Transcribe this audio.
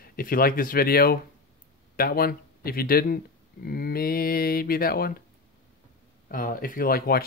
If you like this video, that one. If you didn't, maybe that one. If you like watching